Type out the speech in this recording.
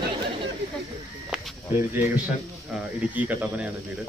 പേര് ജയകൃഷ്ണൻ, ഇടുക്കി കട്ടപ്പനയാണ് വീട്.